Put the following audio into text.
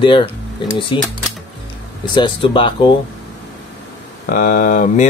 There, can you see? It says tobacco, mint.